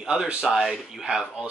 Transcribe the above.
The other side, you have all